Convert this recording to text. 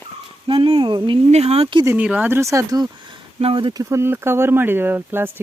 ನಾನು ನಿನ್ನೆ ಹಾಕಿದೆ ನೀರು, ಆದರೂ ಸಹ ಅದು ನಾವು ಅದಕ್ಕೆ ಫುಲ್ ಕವರ್ ಮಾಡಿದ್ದೇವೆ ಪ್ಲಾಸ್ಟಿಕ್.